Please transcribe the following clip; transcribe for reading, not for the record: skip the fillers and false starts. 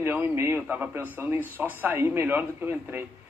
Milhão e meio, eu tava pensando em só sair melhor do que eu entrei.